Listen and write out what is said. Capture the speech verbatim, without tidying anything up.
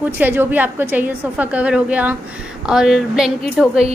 कुछ है जो भी आपको चाहिए, सोफ़ा कवर हो गया और ब्लैंकेट हो गई।